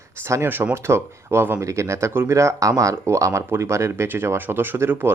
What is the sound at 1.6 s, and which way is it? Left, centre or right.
Speech, right.